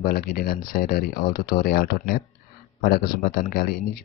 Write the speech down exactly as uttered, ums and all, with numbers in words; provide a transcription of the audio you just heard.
Jumpa lagi dengan saya dari all tutorial dot net. Pada kesempatan kali ini